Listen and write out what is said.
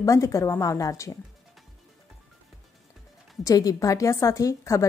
બંધ કરવામાં આવનાર છે. જયદીપ ભાટિયા સાથે ખબર.